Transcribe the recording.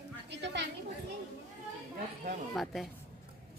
एक तो family photo ले। आता है।